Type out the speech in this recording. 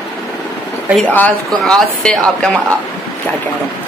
आज से आपका क्या कह रहा हूँ।